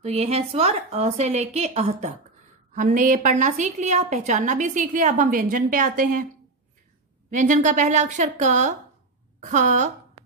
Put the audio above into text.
तो ये है स्वर अ से लेके अह तक। हमने ये पढ़ना सीख लिया, पहचानना भी सीख लिया। अब हम व्यंजन पे आते हैं। व्यंजन का पहला अक्षर क, ख,